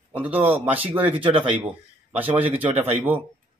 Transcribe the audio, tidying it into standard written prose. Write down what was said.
অন্তত মাসিকভাবে কিছু একটা পাইব, মাসে মাসে কিছু একটা পাইব।